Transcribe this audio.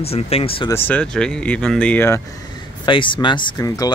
And things for the surgery, even the face mask and gloves.